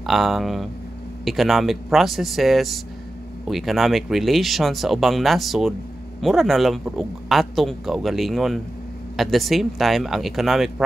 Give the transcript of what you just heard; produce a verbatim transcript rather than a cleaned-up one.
Ang economic processes o economic relations sa ubang nasod mura na lang pud og atong kaugalingon. At the same time, ang economic.